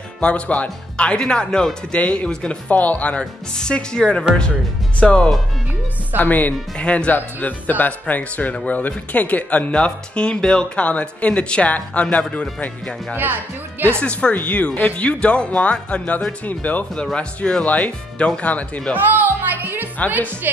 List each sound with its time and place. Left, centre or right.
0.2 s speech: left
2.7 s speech: left
6.1 s speech: left
6.8 s speech: left
7.1 s speech: left
13.1 s speech: right
14.3 s speech: left
16.9 s speech: centre
17.6 s speech: left
18.9 s speech: right